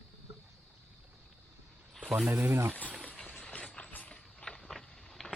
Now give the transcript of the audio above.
ถอนได้เลยพี่น้อง